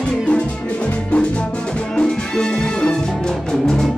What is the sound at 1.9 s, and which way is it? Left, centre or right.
Music, centre.